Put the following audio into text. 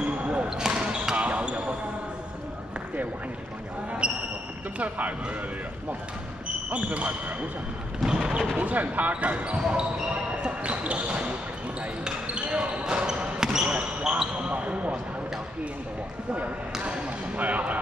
有個即係玩嘅地方有個。咁使排隊啊呢個？咁啊。啊，唔使排隊啊！好少人排。好少人他計啊！濕濕落話要強制，哇！咁多人打就驚到喎，因為有啊嘛。係啊係啊。